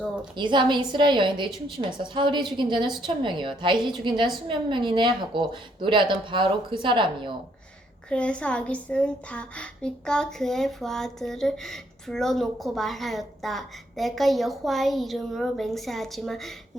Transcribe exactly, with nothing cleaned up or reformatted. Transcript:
이 사람은 이스라엘 여인들이 춤추면서 사울이 죽인 자는 수천 명이요 다윗이 죽인 자는 수만 명이네 하고 노래하던 바로 그 사람이요. 그래서 아기스는 다윗과 그의 부하들을 불러 놓고 말하였다. 내가 여호와의 이름으로 맹세하지만.